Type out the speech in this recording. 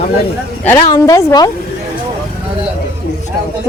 আরে আন্দাজ বল।